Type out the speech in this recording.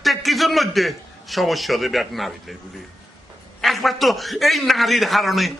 প্রত্যেক কিছুর মধ্যে সমস্যা অয় বেক নারীর লাই বুলি। একমাত্র এই নারীর হারণে।